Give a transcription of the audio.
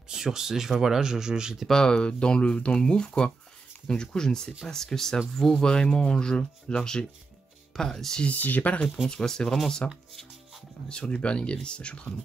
Enfin voilà, j'étais pas dans le move, quoi. Donc du coup, je ne sais pas ce que ça vaut vraiment en jeu. Genre, j'ai pas, si j'ai pas la réponse, quoi. C'est vraiment ça. Sur du Burning Abyss, je suis en train de